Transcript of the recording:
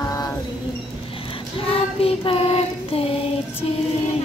Happy birthday to.